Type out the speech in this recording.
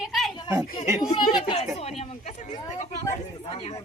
सोन्या मग कसं दिसतंय? सोन्या.